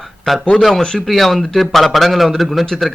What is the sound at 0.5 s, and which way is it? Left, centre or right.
Speech, centre.